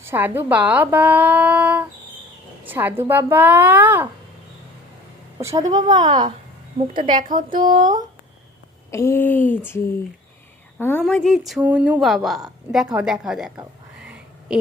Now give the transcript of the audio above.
সাধু বাবা, সাধু বাবা, ও সাধু বাবা, মুখটা দেখাও তো। এই যে আমাদের ছনু বাবা, দেখাও দেখাও দেখাও।